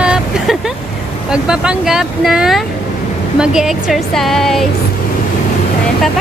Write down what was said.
Pagpapanggap na mag-exercise. Ayan,